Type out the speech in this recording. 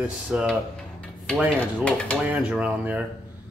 This flange, there's a little flange around there.